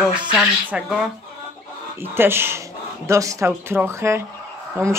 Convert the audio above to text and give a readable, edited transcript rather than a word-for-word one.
Samca go i też dostał trochę. To